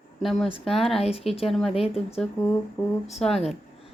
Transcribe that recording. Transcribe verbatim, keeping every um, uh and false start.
नमस्कार, आईस किचनमध्ये तुमचं खूप खूप स्वागत.